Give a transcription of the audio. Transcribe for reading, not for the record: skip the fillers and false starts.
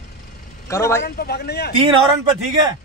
करो भाई। 3 हॉर्न पर, ठीक है।